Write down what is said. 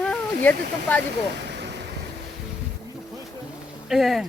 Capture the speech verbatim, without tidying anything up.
얘도 또 빠지고. 예.